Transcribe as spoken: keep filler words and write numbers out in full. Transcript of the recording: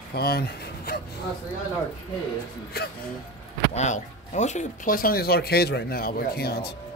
Fine. Oh, so you got an arcade. That's interesting. Wow. I wish we could play some of these arcades right now, but we can't. No.